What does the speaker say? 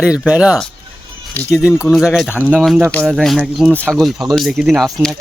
বাড়ির প্যারা দেখি দিন কোনো জায়গায় ধান্দা মান্দা করা যায় নাকি, কোনো ছাগল ফাগল দেখি দিন আস নাকি।